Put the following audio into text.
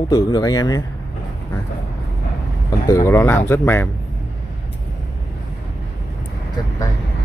Tử cũng được anh em nhé. Phần tử của nó làm rất mềm. Chân tay.